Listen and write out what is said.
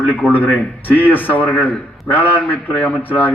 சொல்லிக் கொள்கிறேன். CS அவர்கள் வேளாண்மைத்துறை அமைச்சராக.